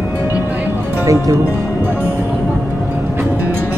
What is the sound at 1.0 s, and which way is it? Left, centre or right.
Speech, right.